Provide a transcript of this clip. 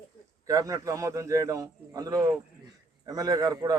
క్యాబినెట్లో ఆమోదం చేయడం, అందులో ఎమ్మెల్యే గారు కూడా.